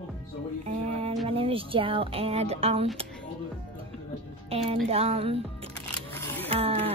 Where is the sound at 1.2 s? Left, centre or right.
Right.